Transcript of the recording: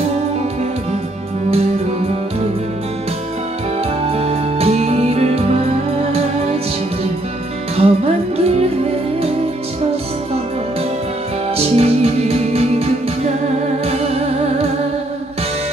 오가는 외로운 길, 비를 맞으며 험한 길 헤쳐서 지금 나.